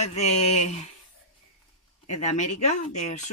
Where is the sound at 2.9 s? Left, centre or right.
Centre.